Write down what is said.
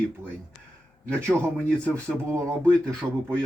Для чого мені це все було робити, щоб